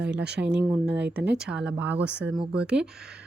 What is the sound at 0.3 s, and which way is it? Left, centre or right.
Speech, right.